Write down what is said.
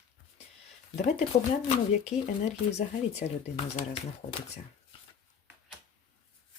Давайте поглянемо, в якій енергії взагалі ця людина зараз знаходиться.